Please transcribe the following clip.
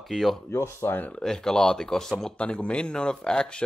Jo jossain ehkä laatikossa, mutta niin kuin Men of Action.